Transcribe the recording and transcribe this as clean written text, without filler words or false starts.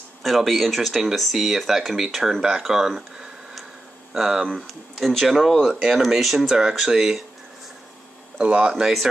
It'll be interesting to see if that can be turned back on. In general, animations are actually a lot nicer.